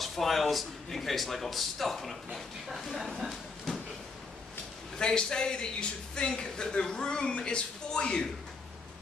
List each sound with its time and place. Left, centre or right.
0.0 s a man's voice: centre
3.2 s a sound: centre
4.9 s a man's voice: centre